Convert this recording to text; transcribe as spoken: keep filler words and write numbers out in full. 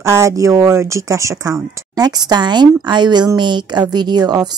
Add your GCash account. Next time, I will make a video of